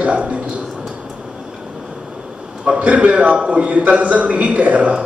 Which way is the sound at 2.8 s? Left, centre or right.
Right.